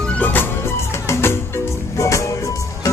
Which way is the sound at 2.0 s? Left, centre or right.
Left.